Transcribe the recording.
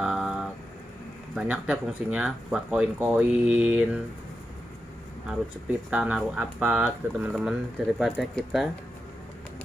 Banyak deh fungsinya, buat koin-koin, naruh jepitan, naruh apa gitu teman-teman, daripada kita.